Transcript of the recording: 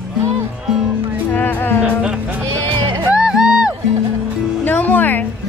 Uh-oh. Yeah. No more.